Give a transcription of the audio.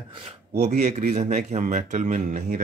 वो भी एक रीज़न है कि हम मेटल में नहीं।